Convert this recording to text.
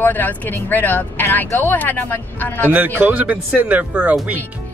That I was getting rid of, and I go ahead and I'm like, I don't know. And the clothes have been sitting there for a week.